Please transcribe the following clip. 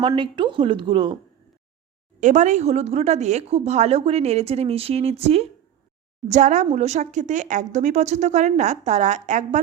সামান্য একটু হলুদ গুঁড়ো। এবার এই হলুদ গুঁড়োটা দিয়ে খুব ভালো করে নেড়েচেড়ে মিশিয়ে নিচ্ছি। যারা মূলো শাক খেতে একদমই পছন্দ করেন না, তারা একবার